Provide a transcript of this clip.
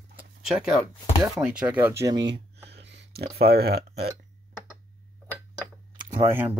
Definitely check out Jimmy at Firehand.